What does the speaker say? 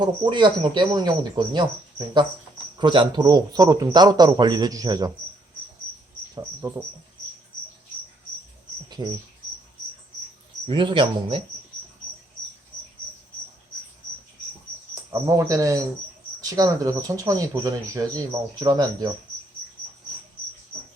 서로 꼬리 같은 걸 깨무는 경우도 있거든요. 그러니까 그러지 않도록 서로 좀 따로따로 관리를 해주셔야죠. 자, 너도 오케이. 요 녀석이 안 먹네? 안 먹을 때는 시간을 들여서 천천히 도전해 주셔야지 막 억지로 하면 안 돼요.